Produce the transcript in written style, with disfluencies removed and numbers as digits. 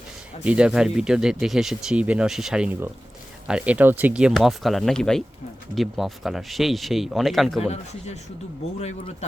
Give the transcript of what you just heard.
হৃদয় ভাইয়ের ভিডিও দেখে এসেছি, বেনারসি শাড়ি নিব। আর এটা হচ্ছে গিয়ে মফ কালার নাকি ভাই? ডিপ মফ কালার, সেই সেই অনেক আনকমন। শুধু বউরাই বলবে।